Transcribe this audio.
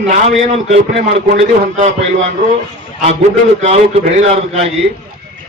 ನಾವೇನೊಂದು ಕಲ್ಪನೆ ಮಾಡ್ಕೊಂಡಿದೀವಿ ಅಂತ ಪೈಲ್ವಾನರು ಆ ಗುಡ್ಡದ ಕಾವಕ್ಕೆ ಬೆಳಿಲಾರ್ದಕ್ಕಾಗಿ.